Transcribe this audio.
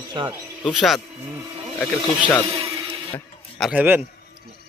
খুব স্বাদ, একের খুব স্বাদ। আর খাইবেন?